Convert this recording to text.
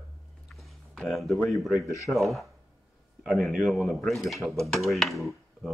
And the way you break the shell, I mean, you don't want to break the shell, but the way you